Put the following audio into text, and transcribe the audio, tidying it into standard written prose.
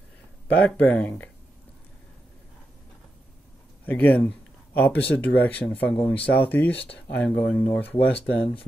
Back bearing. Again, opposite direction. If I'm going southeast, I am going northwest then.